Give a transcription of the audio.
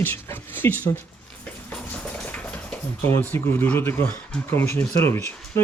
Idź, idź stąd. Pomocników dużo, tylko nikomu się nie chce robić. No.